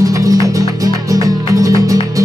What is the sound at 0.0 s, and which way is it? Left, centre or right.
Music, right.